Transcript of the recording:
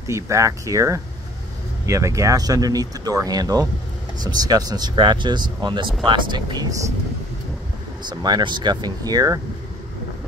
The back here, you have a gash underneath the door handle, some scuffs and scratches on this plastic piece, some minor scuffing here.